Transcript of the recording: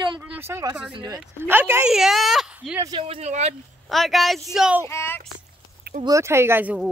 I'm gonna bring my sunglasses and do it. No. Okay, yeah. You never said it wasn't allowed. All right, guys, so hacks. We'll tell you guys.